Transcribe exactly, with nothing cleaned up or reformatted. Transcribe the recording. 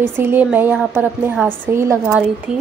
इसीलिए मैं यहाँ पर अपने हाथ से ही लगा रही थी।